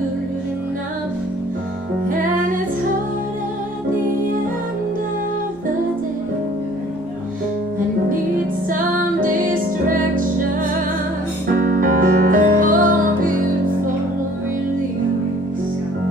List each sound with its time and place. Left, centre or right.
8.6 s music: right
11.5 s music: right